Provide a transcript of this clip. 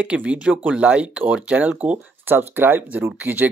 कि वीडियो को लाइक और चैनल को सब्सक्राइब ज़रूर कीजिएगा।